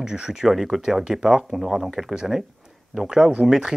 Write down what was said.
Du futur hélicoptère Guépard qu'on aura dans quelques années. Donc là, vous maîtrisez.